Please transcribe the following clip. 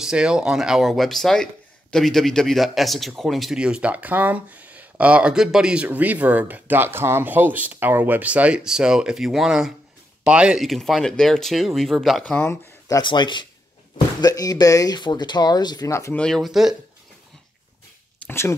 Sale on our website, www.essexrecordingstudios.com. Our good buddies Reverb.com host our website, so if you want to buy it, you can find it there too, Reverb.com. That's like the eBay for guitars, if you're not familiar with it. I'm just going to